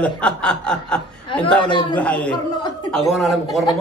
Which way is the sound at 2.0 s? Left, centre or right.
Centre.